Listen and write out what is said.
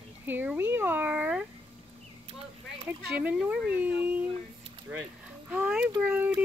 Here we are at Jim and Noreen's. Right. Hi, Brody.